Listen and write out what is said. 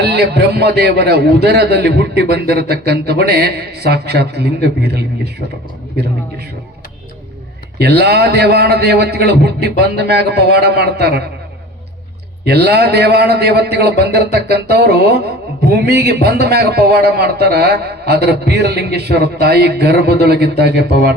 ಬಾಲ್ಯ ಬ್ರಹ್ಮದೇವರ ಉದರದಲ್ಲಿ ಹುಟ್ಟಿ ಬಂದಿರತಕ್ಕಂಥವನೇ ಸಾಕ್ಷಾತ್ ಲಿಂಗ ಬೀರಲಿಂಗೇಶ್ವರ. ಬೀರಲಿಂಗೇಶ್ವರ ಎಲ್ಲಾ ದೇವಾಣ ದೇವತೆಗಳು ಹುಟ್ಟಿ ಬಂದ ಮ್ಯಾಗ ಪವಾಡ ಮಾಡ್ತಾರ. ಎಲ್ಲಾ ದೇವಾಣ ದೇವತೆಗಳು ಬಂದಿರತಕ್ಕಂಥವ್ರು ಭೂಮಿಗೆ ಬಂದ ಮ್ಯಾಗ ಪವಾಡ ಮಾಡ್ತಾರ. ಆದ್ರ ಬೀರಲಿಂಗೇಶ್ವರ ತಾಯಿ ಗರ್ಭದೊಳಗಿದ್ದಾಗೆ ಪವಾಡ.